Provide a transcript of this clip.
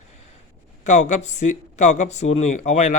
9 กับ 4 9 กับ 0 นี่เอาไว้หลัก